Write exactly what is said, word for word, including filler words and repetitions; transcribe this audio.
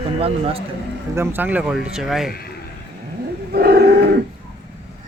पण बांधून असतात. एकदम चांगल्या क्वालिटीच्या गाय आहे.